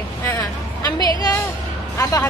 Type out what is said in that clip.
Ha, ambil ke? Atau.